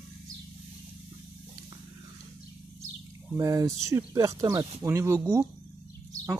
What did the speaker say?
Mais super tomate. Au niveau goût,